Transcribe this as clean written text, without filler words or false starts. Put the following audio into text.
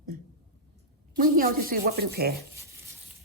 มือเหี่ยวซื่อๆ บ่เป็นแผล